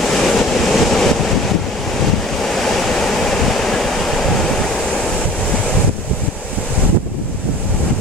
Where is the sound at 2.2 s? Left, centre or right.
Centre.